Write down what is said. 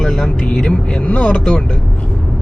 എല്ലാം തീരും എന്നോർത്തുകൊണ്ട്.